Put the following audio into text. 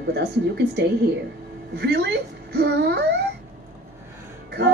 With us and you can stay here. Really? Huh?